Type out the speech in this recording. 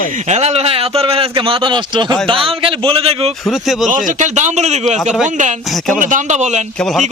হেলাল ভাই, আতার ভাই আজকে মাথা নষ্ট। দাম খালি বলে দেখুক। শুরুতে বলছে। দর্শক খালি দাম বলে দেখুক আজকে। ফোন দেন, ফোনের দামটা বলেন। কেবল। কি?